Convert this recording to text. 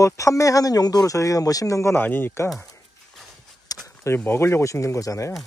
판매하는 용도로 저희가 뭐 심는 건 아니니까 저희 먹으려고 심는 거잖아요.